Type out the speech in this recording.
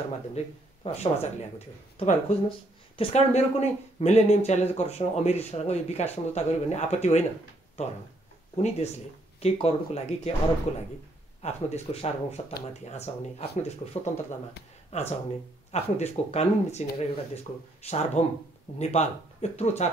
माध्यमले समाचार ल्याएको थियो। तपाईँहरू खोज्नुहोस्। त्यसकारण मेरो कुनै millennium challenge corporation अमेरिकासँग यो विकास सम्झौता गर्यो भन्ने आपत्ति होइन, तर कुनै देशले केही करोडको लागि, केही अरबको लागि आफ्नो देशको सार्वभौम सत्तामाथि आँच आउने, आफ्नो देशको स्वतन्त्रतामा आँच आउने, आफ्नो देशको कानुन मिचिनेर एउटा देशको सार्वभौम नेपाल यत्रो 4।